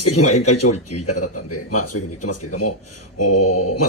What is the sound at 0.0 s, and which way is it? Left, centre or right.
Speech, left.